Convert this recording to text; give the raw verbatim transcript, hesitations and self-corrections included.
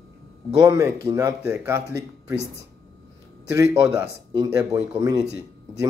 Gunmen kidnapped a Catholic priest, three others in Ebonyi community. The.